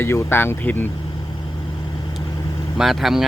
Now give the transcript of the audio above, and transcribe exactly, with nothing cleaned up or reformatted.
อยู่ต่างถิ่น มาทำงาน